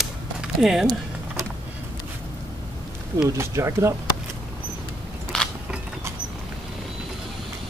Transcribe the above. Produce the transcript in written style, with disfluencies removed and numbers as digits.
And we'll just jack it up.